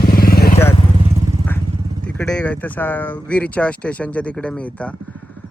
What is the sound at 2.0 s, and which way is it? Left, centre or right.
Speech, centre.